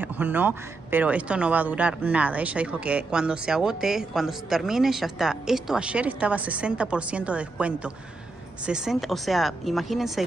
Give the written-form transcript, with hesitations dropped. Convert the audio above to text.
o no, pero esto no va a durar nada. Ella dijo que cuando se agote, cuando se termine, ya está. Esto ayer estaba 60% de descuento. 60, o sea, imagínense.